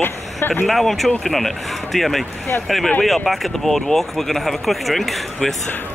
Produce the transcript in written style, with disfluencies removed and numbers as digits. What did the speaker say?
And now I'm choking on it. Dear me. Anyway, we are back at the boardwalk. We're going to have a quick drink with